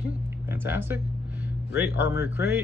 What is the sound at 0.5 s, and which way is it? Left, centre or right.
Speech, centre.